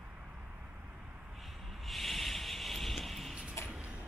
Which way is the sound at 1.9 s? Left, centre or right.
Centre.